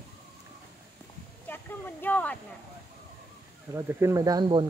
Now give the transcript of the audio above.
จะขึ้นบนยอดน่ะ เราจะขึ้นไปด้านบน